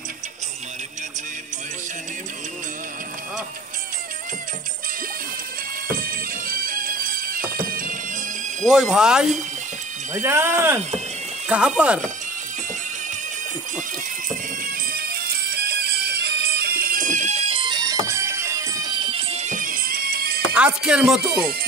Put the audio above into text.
কই ভাই? ভাইজান। कहाँ पर? আজকের মতো।